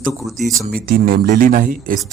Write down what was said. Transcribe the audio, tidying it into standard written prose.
कृती समिती नेमलेली नाही.